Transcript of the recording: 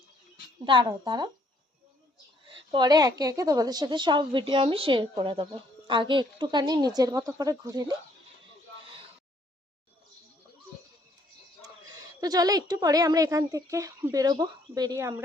দাঁড়াও দাঁড়াও, পরে একে একে তোমাদের সাথে সব ভিডিও আমি শেয়ার করে দেবো। আগে একটুখানি নিজের মতো করে ঘুরে নিই। তো চলো একটু পরে আমরা এখান থেকে বেরোবো, বেরিয়ে আমরা।